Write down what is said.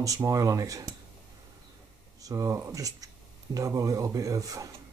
Some oil on it. So just dab a little bit of